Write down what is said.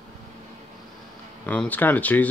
It's kind of cheesy.